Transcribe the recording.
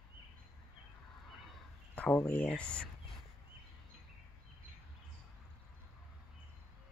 Coleus.